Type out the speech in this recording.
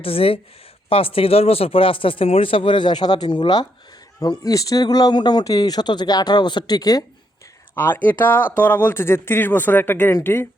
যে 5 থেকে 10 বছর পরে আস্তে আস্তে মরিচা পড়ে যায় সাদা টিনগুলা, এবং স্টিলগুলো মোটামুটি 17 থেকে 18 বছর টিকে। আর এটা তোরা বলছে যে 30 বছরের একটা গ্যারেন্টি।